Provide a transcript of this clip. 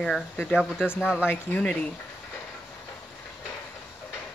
The devil does not like unity.